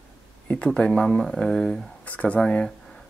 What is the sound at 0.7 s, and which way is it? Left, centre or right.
Speech, centre.